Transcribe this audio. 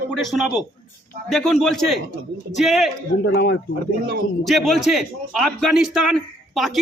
পড়ে শোনাবো। দেখুন, বলছে যে বলছে আফগানিস্তান।